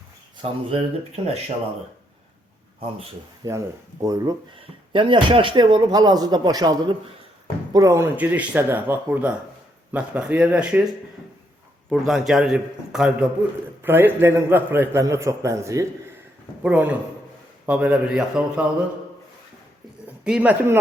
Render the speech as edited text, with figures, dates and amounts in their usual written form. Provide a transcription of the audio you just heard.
Sanuzelidir, bütün əşyaları hamısı yəni qoyulub. Yəni yaşayışlı ev olub, hal-hazırda boşaldılıb. Bura onun giriş hissədə, bax burada mətbəxi yerləşir. Buradan gəlirik koridor. Bu proyekt Leningrad proyektlərinə çox bənzəyir. Bura onun bax belə bir yataq otağıdır. Qiyməti.